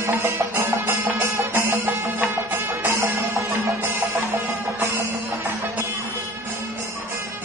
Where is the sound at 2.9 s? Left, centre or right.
Right.